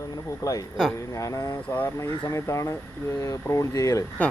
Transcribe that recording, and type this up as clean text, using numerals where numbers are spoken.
അങ്ങനെ പൂക്കളായി. ഞാൻ സാധാരണ ഈ സമയത്താണ് ഇത് പ്രൂൺ ചെയ്യൽ.